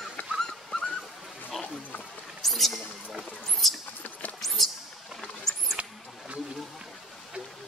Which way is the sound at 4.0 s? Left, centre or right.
Left.